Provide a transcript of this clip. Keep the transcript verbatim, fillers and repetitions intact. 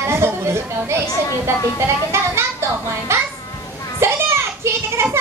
ランドとかをね、一緒に歌っていただけたらなと思います。それでは聴いてください。